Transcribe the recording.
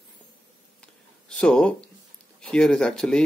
So here is actually